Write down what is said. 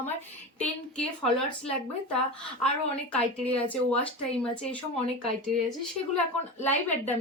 আমার 10K followers লাগবে। তা আরও অনেক ক্রাইটেরিয়া আছে, ওয়াচ টাইম আছে, এসব অনেক ক্রাইটেরিয়া আছে, সেগুলো এখন লাইভ অ্যাট the.